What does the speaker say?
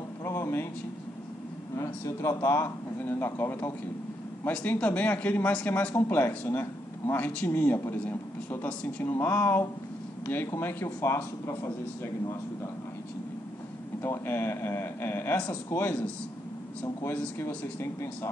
Provavelmente, né, se eu tratar o veneno da cobra, tá ok. Mas tem também aquele mais que é mais complexo, né? Uma arritmia, por exemplo. A pessoa está se sentindo mal, e aí como é que eu faço para fazer esse diagnóstico da arritmia? Então, essas coisas são coisas que vocês têm que pensar.